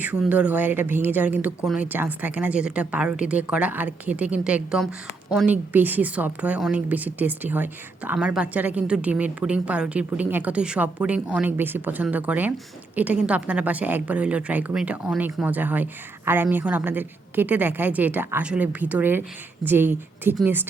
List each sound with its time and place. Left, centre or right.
0.0 s a woman's voice: centre